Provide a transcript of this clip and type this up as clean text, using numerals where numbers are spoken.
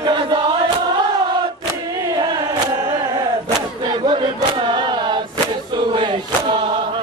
कज़ा आती है, दश्त गुर्बत से सुए शाह।